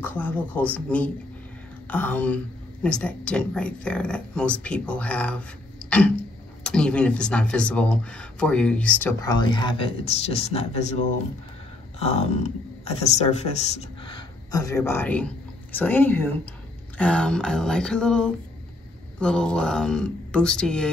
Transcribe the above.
Clavicles meet. There's that dent right there that most people have. Even if it's not visible for you, you still probably have it. It's just not visible at the surface of your body. So anywho, I like her little bustier.